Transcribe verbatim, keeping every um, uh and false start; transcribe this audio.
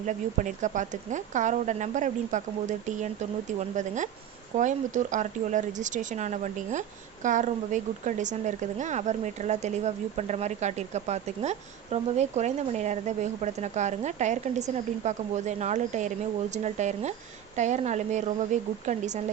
View பண்ணியிருக்க பார்த்துக்குங்க. காரோட நம்பர் அப்படின்னு பார்க்கும்போது டிஎன் தொண்ணூற்றி ஒன்பதுங்க. கோயம்புத்தூர் ஆர்டிஓவில் ரிஜிஸ்ட்ரேஷன் ஆன வண்டிங்க. கார் ரொம்பவே குட் கண்டிஷனில் இருக்குதுங்க. அவர் மீட்டர்லாம் தெளிவாக வியூ பண்ணுற மாதிரி காட்டியிருக்க பார்த்துக்குங்க. ரொம்பவே குறைந்த மணி நேரத்தை உபயோகப்படுத்தின காருங்க. டயர் கண்டிஷன் அப்படின்னு பார்க்கும்போது நாலு டயருமே ஒரிஜினல் டயருங்க. டயர்னாலுமே ரொம்பவே குட் கண்டிஷனில்.